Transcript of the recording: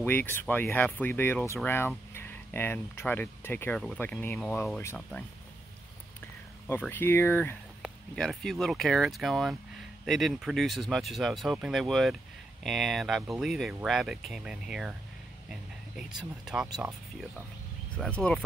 Weeks while you have flea beetles around, and try to take care of it with like a neem oil or something. Over here, you got a few little carrots going. They didn't produce as much as I was hoping they would, and I believe a rabbit came in here and ate some of the tops off a few of them. So that's a little